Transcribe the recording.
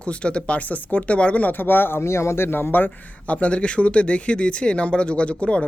খুচরাতে purchase করতে পারবেন, অথবা আমি আমাদের নাম্বার আপনাদেরকে শুরুতে দেখিয়ে দিয়েছি, এই নাম্বারে যোগাযোগ করে অর্ডার।